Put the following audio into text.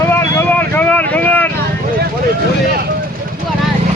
ગવાર ગવાર ગવાર ગવાર.